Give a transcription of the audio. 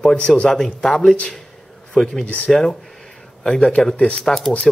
Pode ser usado em tablet, foi o que me disseram. Ainda quero testar com o